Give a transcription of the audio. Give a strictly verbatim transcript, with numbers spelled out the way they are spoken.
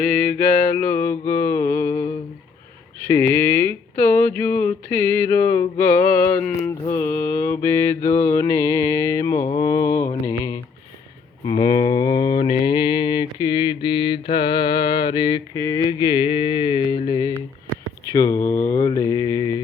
গেল গো সিক্ত যূথীর গন্ধ বেদনে মনে মনে কি দ্বিধা রেখে গেলে চলে।